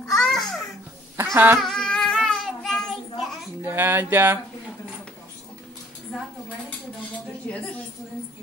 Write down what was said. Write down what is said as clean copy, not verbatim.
Aha. Da, da. Zato gledajte da obogatite svoj studentski.